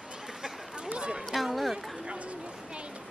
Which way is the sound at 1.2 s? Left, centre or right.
Centre.